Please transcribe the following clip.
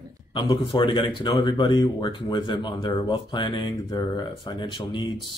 I'm looking forward to getting to know everybody, working with them on their wealth planning, their financial needs.